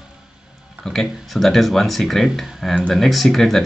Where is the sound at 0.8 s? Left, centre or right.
Centre.